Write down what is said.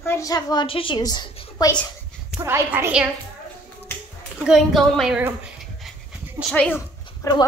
I just have a lot of tissues. Wait, put an iPad here. I'm going to go in my room and show you what it